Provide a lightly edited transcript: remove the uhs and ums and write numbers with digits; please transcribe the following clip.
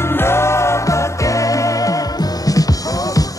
Love again.